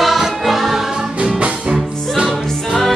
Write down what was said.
Summer sun.